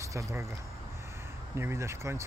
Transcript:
Ta droga. Nie widać końca.